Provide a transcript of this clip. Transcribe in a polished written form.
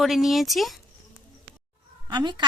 করে নিয়েছি। আমি।